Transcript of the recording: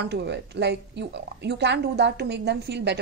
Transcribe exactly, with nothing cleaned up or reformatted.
To it. Like you you can do that to make them feel better.